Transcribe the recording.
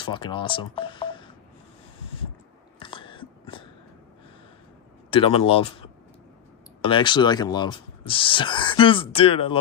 Fucking awesome. Dude, I'm in love. I'm actually like in love. This dude, I love.